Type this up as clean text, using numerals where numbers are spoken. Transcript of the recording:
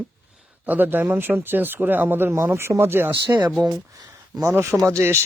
তাদের dimension change করে আমাদের মানব সমাজে আসে এবং মানব সমাজে এসে।